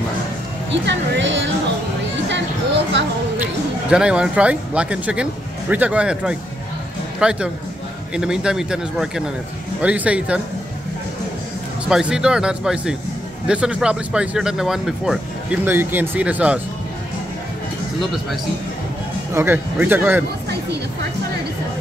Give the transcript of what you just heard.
Ethan real hungry. Ethan over hungry. Jenna, you want to try blackened chicken? Rita, go ahead, try. Try to. In the meantime, Ethan is working on it. What do you say, Ethan? Spicy though or not spicy? This one is probably spicier than the one before, even though you can't see the sauce. It's a little bit spicy. Okay, Rita, go ahead. More spicy, the first one or this one?